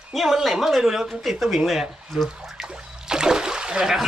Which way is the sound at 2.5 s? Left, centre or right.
Centre.